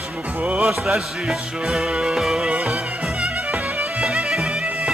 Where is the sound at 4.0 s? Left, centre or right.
Centre.